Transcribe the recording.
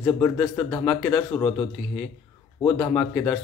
ज़बरदस्त धमाकेदार शुरुआत होती है, वो धमाकेदार।